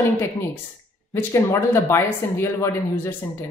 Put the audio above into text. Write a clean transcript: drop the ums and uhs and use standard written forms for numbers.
Learning techniques, which can model the bias in real world and users' intent.